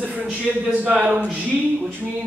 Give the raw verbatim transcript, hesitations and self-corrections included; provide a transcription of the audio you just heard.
Differentiate this guy along G, which means